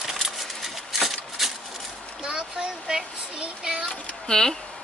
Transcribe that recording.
Mom, play the back seat now.